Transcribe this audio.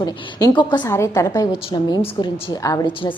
ఇంకొకసారి తనపై వచ్చిన మీమ్స్ గురించి ఆవిడిచ్చిన.